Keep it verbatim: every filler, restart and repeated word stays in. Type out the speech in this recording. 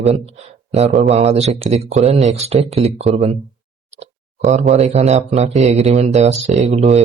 নেওয়ার পর বাংলাদেশে ক্লিক করে নেক্সটে ক্লিক করবেন। করার পর এখানে আপনাকে এগ্রিমেন্ট দেখাচ্ছে, এগুলো।